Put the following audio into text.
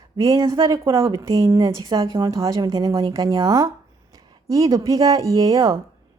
위에 있는 사다리꼴하고 밑에 있는 직사각형을 더하시면 되는 거니까요. 이 높이가 2예요.